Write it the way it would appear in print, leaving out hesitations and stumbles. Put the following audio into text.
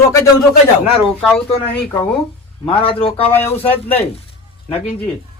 રોકાઈ જાવ, રોકાઈ જાવ. ના, રોકાવું તો નહીં કહું, મારા જ રોકાવા એવું છે જ નહીં નગીનજી.